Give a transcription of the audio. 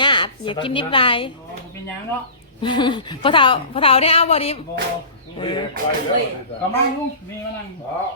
ญาติอย่ากินดิบหลาย บ่เป็นหยังเนาะ พ่อเฒ่าพ่อเฒ่าได้เอาบ่ดิบ บ่ ก็มาลุงนี่มานั่ง